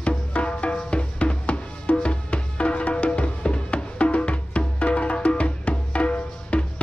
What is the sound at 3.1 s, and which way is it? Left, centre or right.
Music, left.